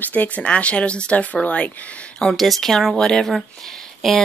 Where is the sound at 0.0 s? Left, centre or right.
Left.